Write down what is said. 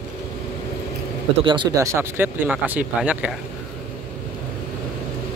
Untuk yang sudah subscribe, terima kasih banyak ya.